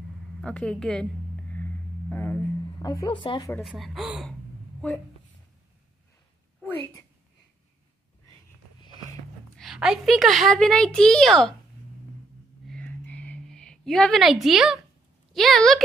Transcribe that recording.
Okay, good. I feel sad for this man. Wait. Wait. I think I have an idea. You have an idea? Yeah, look.